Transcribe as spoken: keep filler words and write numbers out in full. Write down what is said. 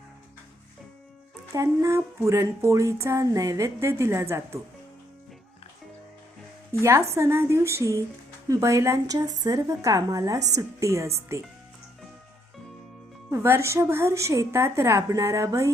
त्यांना पुरणपोळीचा नैवेद्य दिला जातो. या सणादिवशी बैलांच्या सर्व कामाला सुट्टी असते. वर्षभर शेतात राबणारा बैल.